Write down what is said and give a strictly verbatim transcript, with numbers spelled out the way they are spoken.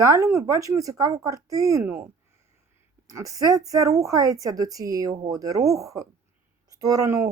Далі ми бачимо цікаву картину. Все це рухається до цієї угоди. Рух в сторону.